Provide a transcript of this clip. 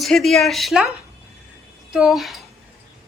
মুছে দিয়ে আসলাম। তো।